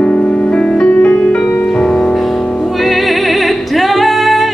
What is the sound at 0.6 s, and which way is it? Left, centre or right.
Music, left.